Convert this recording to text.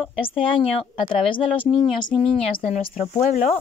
Este año, a través de los niños y niñas de nuestro pueblo,